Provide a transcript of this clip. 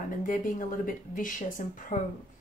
And they're being a little bit vicious and